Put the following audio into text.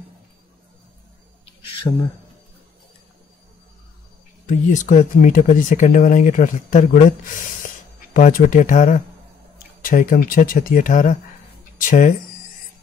समय। तो ये इसको मीटर प्रति सेकंड में बनाएंगे तो 78 गुणित 5/18, 6 कम 6, 6 3 18, 6।